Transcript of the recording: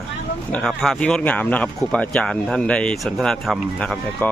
นะครับ ภาพที่งดงามนะครับครูบาอาจารย์ท่านได้สนทนาธรรมนะครับแล้วก็